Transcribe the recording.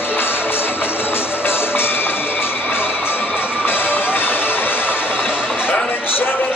Batting seventh.